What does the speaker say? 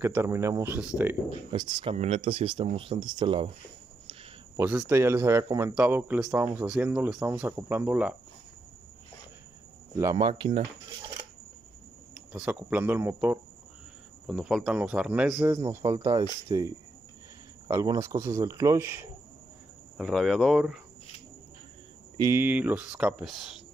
Que terminemos estas camionetas y este Mustang de este lado. Pues este ya les había comentado que le estábamos haciendo, le estábamos acoplando la máquina, estamos acoplando el motor. Pues nos faltan los arneses, nos falta algunas cosas del clutch, el radiador y los escapes.